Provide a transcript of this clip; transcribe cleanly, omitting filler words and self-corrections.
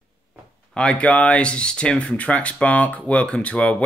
Hi guys, this is Tim from TrackSpark. Welcome to our